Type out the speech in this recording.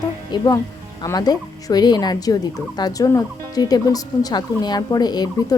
এবং আমাদের শরীরে এনার্জিও দিত। তার জন্য 3 টেবিল স্পুন ছাতু নেওয়ার পরে এর ভিতর।